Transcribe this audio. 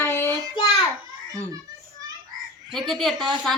आहे? हे किती येतं?